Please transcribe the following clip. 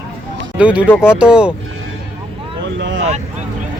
দুটো কত?